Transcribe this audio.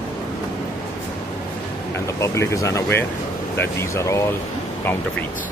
And the public is unaware that these are all counterfeits.